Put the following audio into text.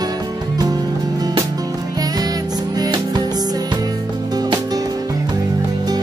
Dancing in the sand.